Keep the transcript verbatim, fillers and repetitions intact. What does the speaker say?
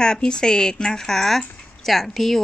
าภิเษกนะคะ จากที่